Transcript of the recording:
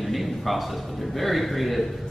Their naming process, but they're very creative.